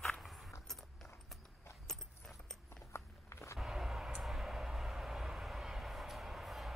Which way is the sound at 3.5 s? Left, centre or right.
Centre.